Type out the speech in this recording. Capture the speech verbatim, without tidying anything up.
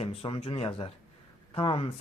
Sonucunu yazar. Tamamını.